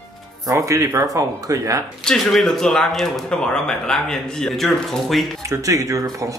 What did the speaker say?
然后给里边放5克盐。这是为了做拉面，我在网上买的拉面剂，也就是蓬灰，就这个就是蓬。